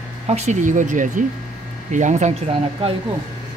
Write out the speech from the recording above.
확실히 익어줘야지. 양상추를 하나 깔고.